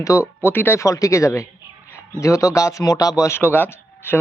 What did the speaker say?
কিন্তু প্রতিটাই ফল টিকে যাবে, যেহেতু গাছ মোটা বয়স্ক গাছ।